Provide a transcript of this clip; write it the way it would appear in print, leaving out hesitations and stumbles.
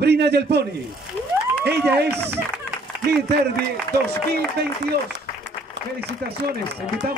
Sabrina Yelponi. Ella es Miss Derby 2022. Felicitaciones. Invitamos.